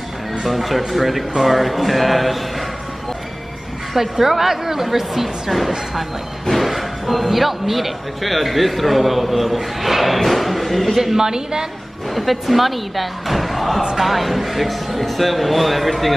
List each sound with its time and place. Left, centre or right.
0.4 s speech: centre
3.9 s a woman's voice: centre
6.4 s speech: centre
11.1 s a woman's voice: centre
12.1 s speech: centre